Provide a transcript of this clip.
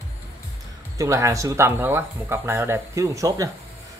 Chung là hàng sưu tầm thôi quá, một cặp này nó đẹp thiếu thùng xốp nha.